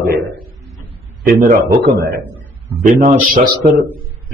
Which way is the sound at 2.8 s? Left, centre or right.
Right.